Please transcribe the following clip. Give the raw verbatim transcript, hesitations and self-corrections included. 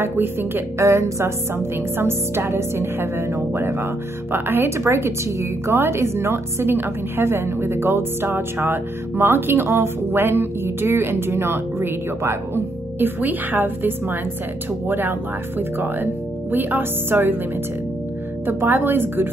Like we think it earns us something, some status in heaven or whatever. But I hate to break it to you, God is not sitting up in heaven with a gold star chart marking off when you do and do not read your Bible. If we have this mindset toward our life with God, we are so limited. The Bible is good.